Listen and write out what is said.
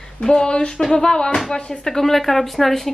Bo już próbowałam właśnie z tego mleka robić naleśniki.